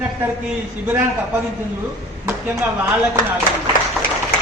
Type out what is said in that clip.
డాక్టర్కి శిబిరానికి అప్పగించింది ముఖ్యంగా వాళ్ళకి నా అభినందన.